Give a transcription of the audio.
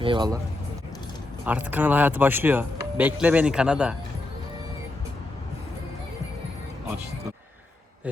Eyvallah. Artık Kanada hayatı başlıyor. Bekle beni Kanada. Açtım.